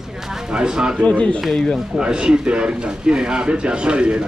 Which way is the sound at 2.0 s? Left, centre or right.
Right.